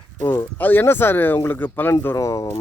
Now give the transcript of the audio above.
ஓ, அது என்ன சார் உங்களுக்கு பலன் தரும்?